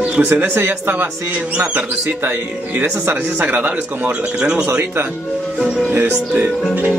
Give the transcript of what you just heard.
Pues en ese ya estaba así, una tardecita, y de esas tardecitas agradables como la que tenemos ahorita.